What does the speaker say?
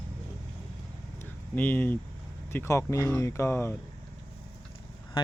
นี่ที่คอกนี่ก็